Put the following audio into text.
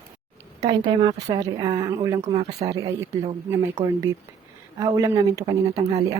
Kain tayo, mga kasari. Ang ulam ko, mga kasari, ay itlog na may corned beef. Ulam namin to kanina tanghali.